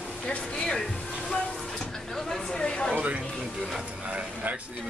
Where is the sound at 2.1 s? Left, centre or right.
Centre.